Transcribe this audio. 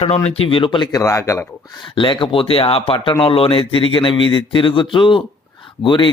పట్టణం నుంచి వెలుపలికి రాగలరు. లేకపోతే ఆ పట్టణంలోనే తిరిగిన వీధి తిరుగుచూ గురి.